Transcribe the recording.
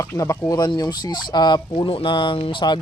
Nabakuran yung puno ng saging.